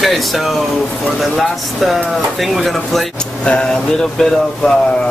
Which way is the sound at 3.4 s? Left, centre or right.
Centre.